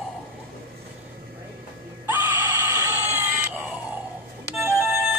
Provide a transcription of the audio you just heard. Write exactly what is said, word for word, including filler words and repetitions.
Right here.